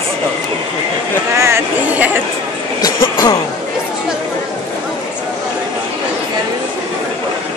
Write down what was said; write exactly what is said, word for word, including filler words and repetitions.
Hát ilyet.